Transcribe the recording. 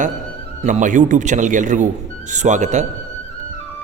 ನಮ್ಮ ಯೂಟ್ಯೂಬ್ ಚಾನಲ್ಗೆ ಎಲ್ರಿಗೂ ಸ್ವಾಗತ.